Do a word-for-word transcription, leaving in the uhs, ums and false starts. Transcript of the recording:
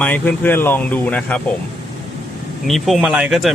ไหมเพื่อนๆลองดูนะครับผม นี้พวงมาลัยก็จะ